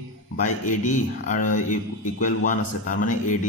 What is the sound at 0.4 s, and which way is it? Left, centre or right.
Speech, left.